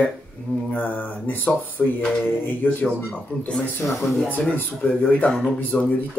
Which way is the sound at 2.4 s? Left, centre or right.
Left.